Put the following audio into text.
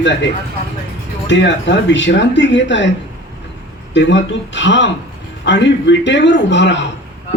आहे. ते आता विश्रांती घेत आहेत, तेव्हा तू थांब आणि विटेवर उभा राहा.